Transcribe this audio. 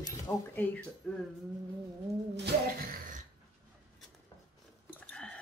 Ook even weg.